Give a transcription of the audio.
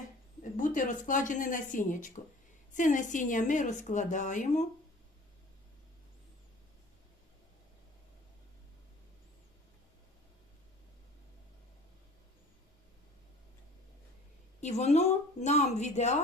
Бути розкладене насіннячко. Це насіння ми розкладаємо. І воно нам в ідеалі.